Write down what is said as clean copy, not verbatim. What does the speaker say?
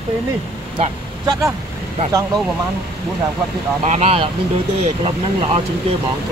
ពេលនេះ បាទ ចាត់ណាចង់ដូរប្រហែល4 5ក្លឹបទៀតអត់? បានហើយអត់មានដូចទេក្លឹបហ្នឹងល្អជាងគេហ្មង។